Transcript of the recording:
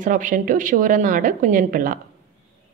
Option 2 Sooranad Kunjan Pillai.